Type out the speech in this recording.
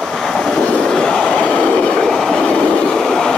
(no speech)